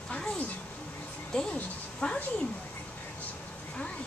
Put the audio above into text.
Fine. Dang. Fine. Fine.